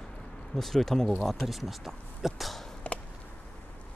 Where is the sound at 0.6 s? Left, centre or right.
Centre.